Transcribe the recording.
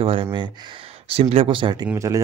बारे में। सिंपली आपको सेटिंग में चले।